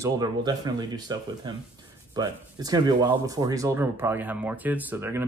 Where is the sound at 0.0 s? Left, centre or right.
Centre.